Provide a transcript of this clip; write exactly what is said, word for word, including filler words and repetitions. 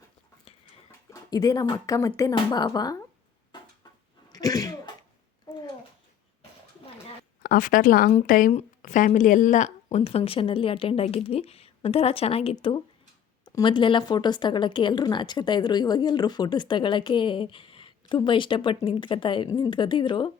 ಇದೇ ನಮ್ಮ ಅಕ್ಕ ಮತ್ತು ನಮ್ಮ ಭಾವ. After long time family ಎಲ್ಲ ಒಂದು ಫಂಕ್ಷನಲ್ಲಿ ಅಟೆಂಡ್ ಆಗಿದ್ವಿ. ಒಂಥರ ಚೆನ್ನಾಗಿತ್ತು. ಮೊದಲೆಲ್ಲ ಫೋಟೋಸ್ ತಗೊಳ್ಳೋಕ್ಕೆ ಎಲ್ಲರೂ ನಾಚ್ಕೋತಾ ಇದ್ರು, ಇವಾಗ ಎಲ್ಲರೂ ಫೋಟೋಸ್ ತಗೊಳ್ಳೋಕ್ಕೆ ತುಂಬ ಇಷ್ಟಪಟ್ಟು ನಿಂತ್ಕೊತಾ ನಿಂತ್ಕೋತಿದ್ರು.